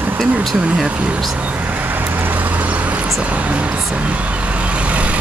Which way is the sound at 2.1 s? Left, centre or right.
Right.